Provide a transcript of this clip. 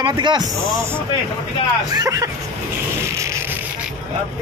Matigas. Oo, kape, sa matigas.